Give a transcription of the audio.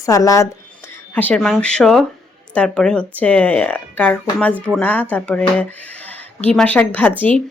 সালাদ, হাঁসের মাংস, তারপরে হচ্ছে কার্পু মাছ ভুনা, তারপরে গিমা শাক ভাজি।